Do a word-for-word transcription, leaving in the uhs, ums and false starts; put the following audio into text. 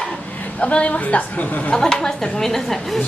暴れました。暴れました。ごめんなさい。